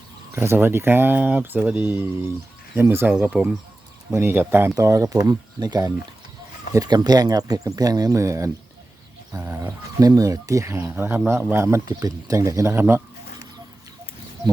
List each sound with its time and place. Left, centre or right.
0.3 s speech: right
1.8 s speech: right
3.2 s speech: centre
4.1 s speech: right
4.8 s speech: right
9.3 s a sound: right
10.0 s speech: right
10.9 s speech: right
11.5 s speech: right